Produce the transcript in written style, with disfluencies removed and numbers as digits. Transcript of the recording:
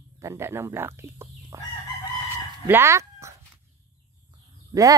Tanda ng Blackie ko. Black! Black!